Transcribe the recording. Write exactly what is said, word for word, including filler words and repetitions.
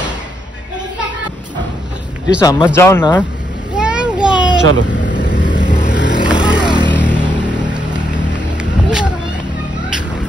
Tessa मत जाओ ना, चलो।